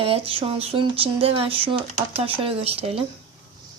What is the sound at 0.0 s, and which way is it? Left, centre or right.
Speech, right.